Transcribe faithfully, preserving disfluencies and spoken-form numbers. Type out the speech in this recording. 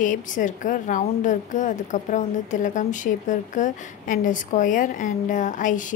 Shapes இருக்குது, round இருக்குது, அதுக்கப்புறம் வந்து திலகம் ஷேப் இருக்குது, and square and I shape.